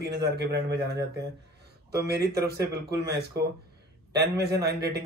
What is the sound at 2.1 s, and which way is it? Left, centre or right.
Speech, right.